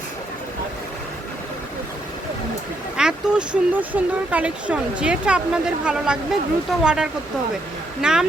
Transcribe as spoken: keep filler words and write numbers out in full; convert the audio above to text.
এত সুন্দর সুন্দর কালেকশন, যেটা আপনাদের ভালো লাগবে দ্রুত অর্ডার করতে হবে। নাম।